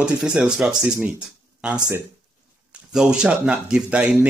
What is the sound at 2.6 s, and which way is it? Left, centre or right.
Speech, centre.